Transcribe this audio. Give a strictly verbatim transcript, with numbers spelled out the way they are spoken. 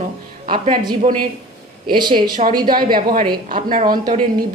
আপনার জীবনের এসে সহৃদয় ব্যবহারে আপনার অন্তরের।